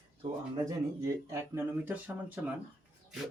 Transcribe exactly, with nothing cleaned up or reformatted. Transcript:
তো আমরা জানি যে এক ন্যানোমিটার সমান সমান।